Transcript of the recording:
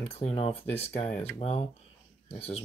And clean off this guy as well. This is